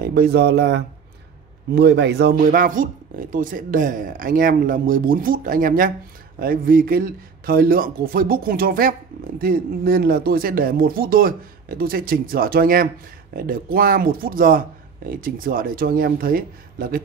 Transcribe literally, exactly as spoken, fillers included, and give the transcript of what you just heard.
Đấy, bây giờ là mười bảy giờ mười ba phút. Đấy, tôi sẽ để anh em là mười bốn phút anh em nhé. Đấy, vì cái thời lượng của Facebook không cho phép thì nên là tôi sẽ để một phút thôi. Đấy, tôi sẽ chỉnh sửa cho anh em. Đấy, để qua một phút giờ. Đấy, chỉnh sửa để cho anh em thấy là cái.